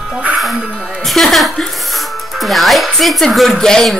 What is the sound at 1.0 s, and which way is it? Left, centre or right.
Speech, centre.